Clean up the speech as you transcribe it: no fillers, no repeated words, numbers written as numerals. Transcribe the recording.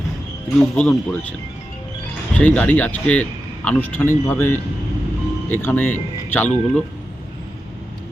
তিনি উদ্বোধন করেছেন। সেই গাড়ি আজকে আনুষ্ঠানিকভাবে এখানে চালু হলো।